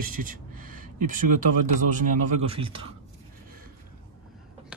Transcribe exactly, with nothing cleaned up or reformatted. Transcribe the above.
I przygotować do założenia nowego filtra.